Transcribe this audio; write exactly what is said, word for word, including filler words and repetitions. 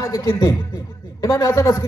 के किंदी इमाम हसन।